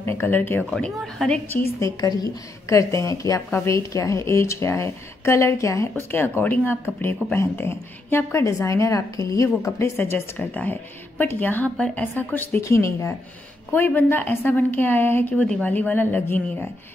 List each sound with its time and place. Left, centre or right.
0.0 s a woman's voice: left; by 1.4 s centre
2.0 s a woman's voice: left
2.7 s a woman's voice: left
5.9 s a woman's voice: left
12.5 s a woman's voice: left
13.7 s a woman's voice: left
15.3 s a woman's voice: centre